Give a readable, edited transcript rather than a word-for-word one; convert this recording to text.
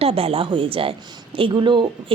বেলা হয়ে যায়। এগুলো।